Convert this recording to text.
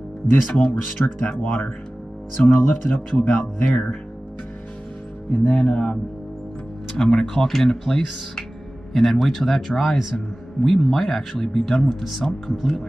This won't restrict that water. So I'm going to lift it up to about there, and then I'm going to caulk it into place and then wait till that dries, and we might actually be done with the sump completely.